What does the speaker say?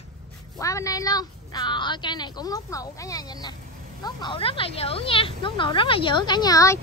Qua bên đây luôn. Rồi cây này cũng nút nụ cả nhà nhìn nè. Nút nụ rất là dữ nha, nút nụ rất là dữ cả nhà ơi.